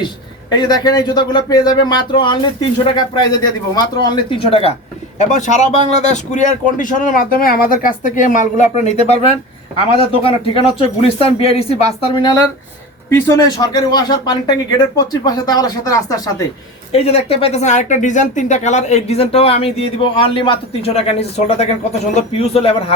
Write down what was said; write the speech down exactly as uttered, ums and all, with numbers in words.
এই যে দেখেন, এই জুতাগুলো পেয়ে যাবে মাত্র অনলি তিনশো টাকা প্রাইসে দিয়ে দিব, মাত্র অনলি তিনশো টাকা। এবং সারা বাংলাদেশ কুরিয়ার কন্ডিশনের মাধ্যমে আমাদের কাছ থেকে এই মালগুলো আপনারা নিতে পারবেন। আমাদের দোকানের ঠিকানা হচ্ছে গুলিস্তান বিআইডিসি বাস টার্মিনালের পিছনে সরকারি ওয়াসার পানির ট্যাঙ্কি গেটের পশ্চিম পাশে দেওয়ালের সাথে রাস্তার সাথে। এই যে দেখতে পাইতেছেন আরেকটা ডিজাইন, তিনটা কালার। এই ডিজাইনটাও আমি দিয়ে দিব অনলি মাত্র তিনশো টাকা। নিচে সোলটা দেখেন কত সুন্দর, পিউস হলে আবার।